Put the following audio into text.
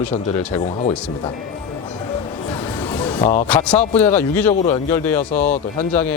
솔루션들을 제공하고 있습니다. 각 사업 분야가 유기적으로 연결되어서 또 현장의